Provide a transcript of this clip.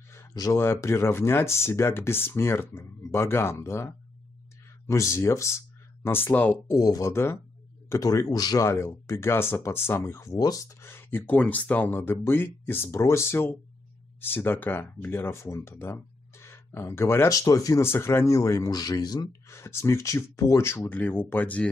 желая приравнять себя к бессмертным, богам, да? Но Зевс наслал овода, который ужалил Пегаса под самый хвост, и конь встал на дыбы и сбросил седока Беллерофонта, да? Говорят, что Афина сохранила ему жизнь, смягчив почву для его падения.